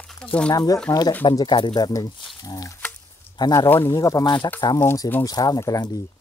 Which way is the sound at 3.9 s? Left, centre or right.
Left.